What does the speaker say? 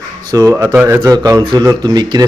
So आतां as a councillor तुमी कितें?